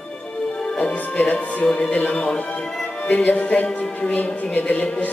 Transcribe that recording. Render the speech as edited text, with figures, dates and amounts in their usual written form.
La disperazione della morte, degli affetti più intimi delle persone.